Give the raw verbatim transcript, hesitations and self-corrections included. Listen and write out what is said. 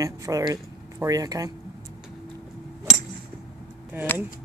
For, for you, okay? Good.